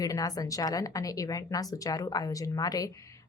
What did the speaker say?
ભીડના સંચાલન અને ઇવેન્ટના સુચારુ આયોજન માટે.